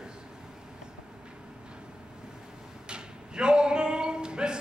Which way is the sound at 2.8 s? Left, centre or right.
Right.